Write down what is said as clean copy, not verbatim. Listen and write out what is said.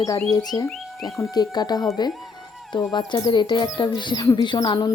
দাঁড়িয়েছে, এখন কেক কাটা হবে। তো বাচ্চাদের এটাই একটা ভীষণ ভীষণ আনন্দ।